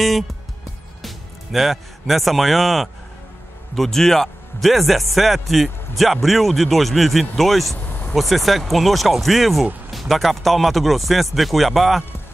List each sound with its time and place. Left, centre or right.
1.0 s speech: centre
7.8 s vehicle: left
8.1 s speech: centre